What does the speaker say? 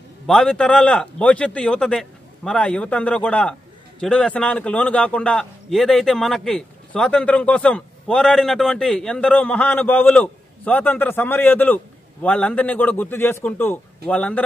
భావితరాల భవిష్యత్తు యువతదే. మరి ఆ యువతందరూ కూడా చెడు వ్యసనానికి లోను కాకుండా ఏదైతే మనకి స్వాతంత్రం కోసం పోరాడినటువంటి ఎందరో మహానుభావులు, స్వాతంత్ర సమరయోధులు, వాళ్ళందరినీ కూడా గుర్తు చేసుకుంటూ వాళ్ళందరూ.